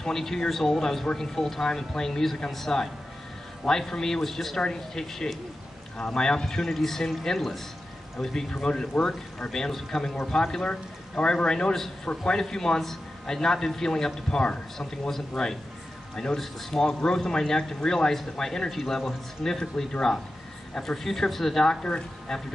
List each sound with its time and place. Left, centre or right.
0.0 s speech: centre
9.5 s speech: centre